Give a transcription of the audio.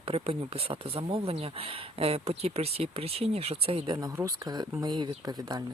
Припиню писати замовлення по тій простій причині, що це йде нагрузка моєї відповідальності.